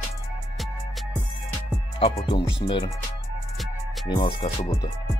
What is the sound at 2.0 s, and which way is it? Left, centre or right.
Speech, centre.